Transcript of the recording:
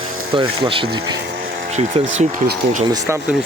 To jest nasze DP. Czyli ten słup jest połączony z tamtym.